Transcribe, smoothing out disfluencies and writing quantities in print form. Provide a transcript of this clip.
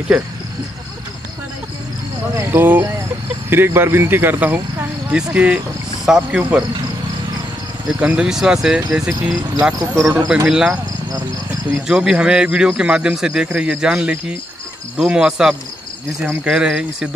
ठीक है, तो फिर एक बार विनती करता हूँ, इसके सांप के ऊपर एक अंधविश्वास है, जैसे कि लाखों करोड़ रुपए मिलना। तो जो भी हमें वीडियो के माध्यम से देख रही है, जान ले कि दो मुआ सांप जिसे हम कह रहे हैं, इसे।